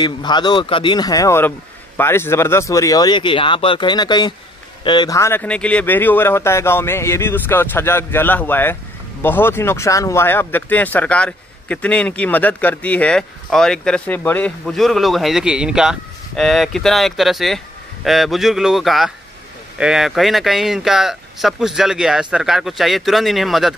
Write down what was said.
भादो का दिन है और बारिश ज़बरदस्त हो रही है। और ये कि यहाँ पर कहीं ना कहीं धान रखने के लिए बेहरी वगैरह होता है गांव में, ये भी उसका छज्जा जला हुआ है, बहुत ही नुकसान हुआ है। अब देखते हैं सरकार कितनी इनकी मदद करती है। और एक तरह से बड़े बुजुर्ग लोग हैं, देखिए इनका कितना एक तरह से बुजुर्ग लोगों का कहीं ना कहीं इनका सब कुछ जल गया है। सरकार को चाहिए तुरंत इन्हें मदद।